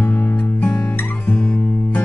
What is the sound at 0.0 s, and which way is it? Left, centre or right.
Music, left.